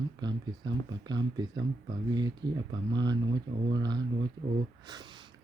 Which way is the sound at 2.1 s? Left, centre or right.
Centre.